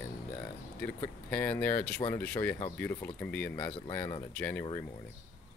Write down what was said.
And did a quick pan there. I just wanted to show you how beautiful it can be in Mazatlan on a January morning.